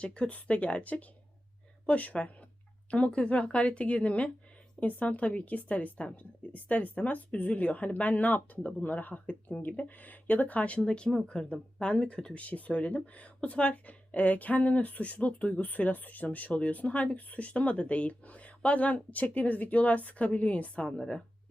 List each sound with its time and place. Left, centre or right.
0.0 s speech: left